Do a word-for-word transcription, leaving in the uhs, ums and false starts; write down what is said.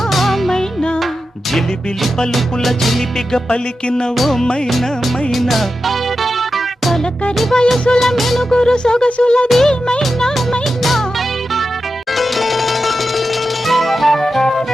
మైనా. జిలిబిలి పలుకుల చిలిపిగ పలికిన ఓ మైనా మైనా. తొలకరి వయసుల మినుగురు సొగసులది మైనా మైనా.